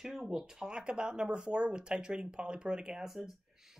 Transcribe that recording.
2. We'll talk about number 4 with titrating polyprotic acids.